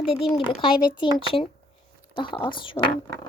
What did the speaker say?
Dediğim gibi kaybettiğim için daha az şu an.